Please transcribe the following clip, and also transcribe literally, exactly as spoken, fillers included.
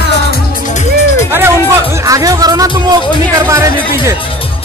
अरे उनको आगे करो ना, तुम वो नहीं कर पा रहे पीछे।